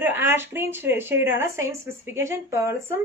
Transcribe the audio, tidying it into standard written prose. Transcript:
ഒരു ash green ഷെയ്ഡാണ്. Same specification, പേൾസും.